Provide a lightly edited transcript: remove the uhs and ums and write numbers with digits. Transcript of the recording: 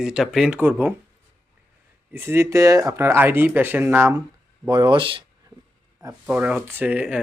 ইসিজিটা print করব। ইসিজিতে আপনার ID, patient নাম, বয়স, তারপরে হচ্ছে।